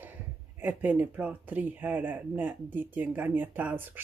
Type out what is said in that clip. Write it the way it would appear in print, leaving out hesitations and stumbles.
E pini pra 3 herë në ditë nga një tas.